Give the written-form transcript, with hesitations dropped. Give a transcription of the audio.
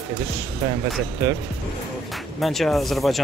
Gedir BMW Z4. Məncə Azərbaycan.